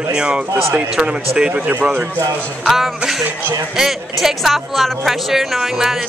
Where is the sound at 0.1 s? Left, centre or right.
Centre.